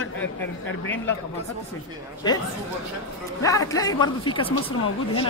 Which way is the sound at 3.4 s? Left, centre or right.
Centre.